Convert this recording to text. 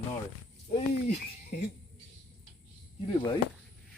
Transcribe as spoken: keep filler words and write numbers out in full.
নড়ে। এই কি রে ভাই?